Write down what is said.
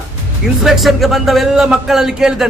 ಇನ್ಸ್ಪೆಕ್ಷನ್ಗೆ ಬಂದವೆಲ್ಲ ಮಕ್ಕಳಲ್ಲಿ ಕೇಳಿದ್ದೇನೆ.